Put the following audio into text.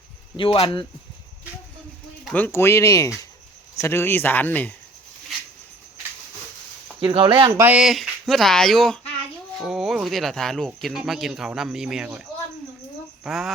อยู่อัน บึงกุยนี่ สะดืออีสานนี่ กินข้าวแลงไป เฮือถ่าอยู่ ถ่าอยู่ โอ้ย บางทีละถ่าลูกกิน มากินข้าวนำอีแม่ข่อย อ้อมหนู ป๊า